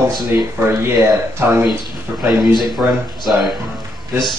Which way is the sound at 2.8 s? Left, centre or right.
Right.